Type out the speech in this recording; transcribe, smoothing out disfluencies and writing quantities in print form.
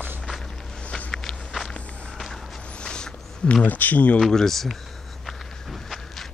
Çin yolu burası.